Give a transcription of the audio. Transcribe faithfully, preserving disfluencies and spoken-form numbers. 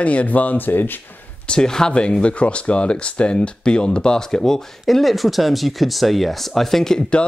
Any advantage to having the crossguard extend beyond the basket? Well, in literal terms, you could say yes. I think it does.